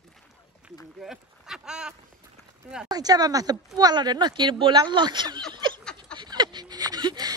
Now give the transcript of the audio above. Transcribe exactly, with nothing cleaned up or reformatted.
这把嘛是破了的，那给波拉落。